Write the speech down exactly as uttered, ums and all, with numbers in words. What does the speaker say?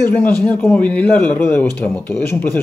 Os vengo a enseñar cómo vinilar la rueda de vuestra moto. Es un proceso.